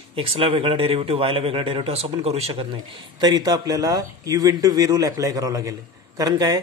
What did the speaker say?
एक्सला वेगळा डेरिव्हेटिव्ह, वायला वेगळा डेरिव्हेटिव्ह असं पण करू शकत नाही. तर इथं आपल्याला u into v rule apply करावं लागेल. कारण काय?